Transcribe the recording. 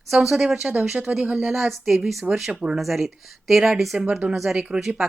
संसदेवरच्या दहशतवादी हल्ल्याला आज 23 वर्ष पूर्ण झालीत. 13 डिसेंबर 2001 रोजी.